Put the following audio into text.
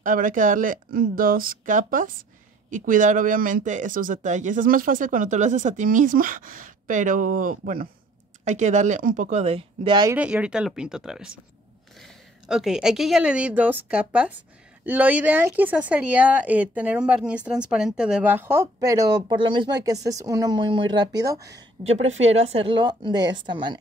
Habrá que darle dos capas y cuidar obviamente esos detalles. Es más fácil cuando te lo haces a ti mismo, pero bueno, hay que darle un poco de aire y ahorita lo pinto otra vez. Ok, aquí ya le di dos capas. Lo ideal quizás sería tener un barniz transparente debajo, pero por lo mismo de que este es uno muy muy rápido, yo prefiero hacerlo de esta manera.